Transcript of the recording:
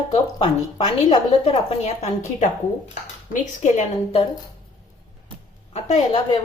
Cup पाणी. पाणी लागलं तर आपण यात आणखी टाकू. मिक्स केल्यानंतर आता याला.